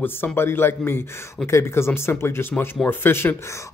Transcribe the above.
With somebody like me, okay, because I'm simply just much more efficient.